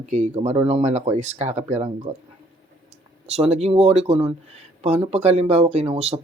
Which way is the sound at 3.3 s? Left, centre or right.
Right.